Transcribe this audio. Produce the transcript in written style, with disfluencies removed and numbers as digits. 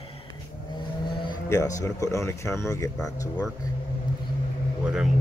Yeah, so I'm gonna put down the camera, get back to work. What I'm